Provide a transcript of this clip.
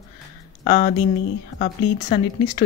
దీన్ని ప్లీట్స్ అన్నిటిని.